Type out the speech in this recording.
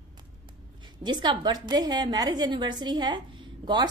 जिसका बर्थडे है, marriage anniversary है, गॉड।